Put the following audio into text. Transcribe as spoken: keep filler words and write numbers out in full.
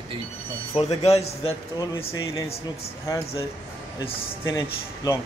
For the guys that always say Lane Snook's hands is ten inch long.